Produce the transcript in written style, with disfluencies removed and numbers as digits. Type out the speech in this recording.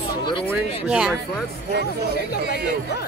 The little wings? Would you like flats?